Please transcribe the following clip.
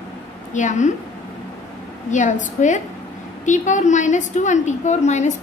M L square, t power minus 2 and t power minus.